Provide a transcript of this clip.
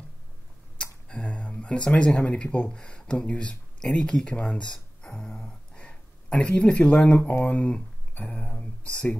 And it's amazing how many people don't use any key commands. And even if you learn them on, say,